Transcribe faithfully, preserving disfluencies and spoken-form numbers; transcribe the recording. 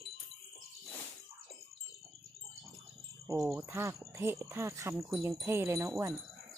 โอ้ท่าเท่ท่าคันคุณยังเท่เลยนะอ้วน